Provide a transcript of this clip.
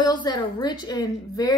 Oils that are rich in very